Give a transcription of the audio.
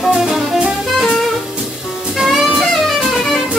(no speech)